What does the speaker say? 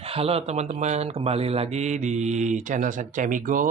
Halo teman-teman, kembali lagi di channel Cemigo.